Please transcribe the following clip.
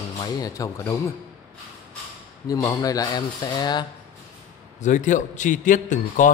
Máy nhà chồng cả đống rồi. Nhưng mà hôm nay là em sẽ giới thiệu chi tiết từng con.